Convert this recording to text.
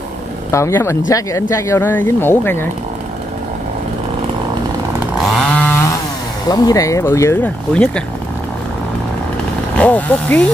Toàn dám mình sát vô nó dính mũ cả nhà. Lóng dưới này bự dữ nè, bự nhất nè. Ô, có kiến.